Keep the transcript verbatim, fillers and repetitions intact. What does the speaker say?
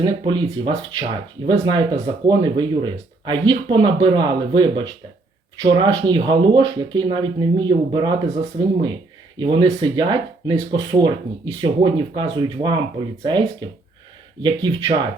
Поліції, вас вчать, і ви знаєте закони, ви юрист. А їх понабирали, вибачте, вчорашній галош, який навіть не вміє убирати за свиньми. І вони сидять низькосортні і сьогодні вказують вам, поліцейським, які вчать.